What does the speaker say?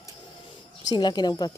Sing laki ng.